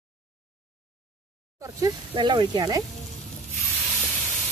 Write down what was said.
കുറച്ച് വെള്ളം ഒഴിക്കുകയാണേ.